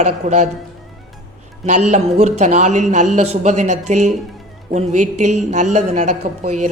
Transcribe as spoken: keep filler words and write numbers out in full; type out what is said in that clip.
படக்கூடாது. நல்ல முகூர்த்த நாளில், நல்ல சுபதினத்தில் உன் வீட்டில் நல்லது நடக்கப் போகிறது.